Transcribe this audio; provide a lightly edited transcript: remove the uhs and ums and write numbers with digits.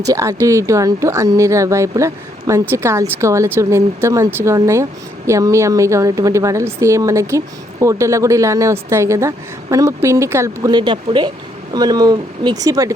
అటు ఇటు అంటూ అన్ని వైపులా మంచి కాల్చుకోవాలి. చూడండి ఎంత మంచిగా ఉన్నాయో, యమ్మీ యమ్మీగా ఉన్నటువంటి వడలు. సేమ్ మనకి హోటల్లో కూడా ఇలానే వస్తాయి కదా. మనము పిండి కలుపుకునేటప్పుడే మనము మిక్సీ.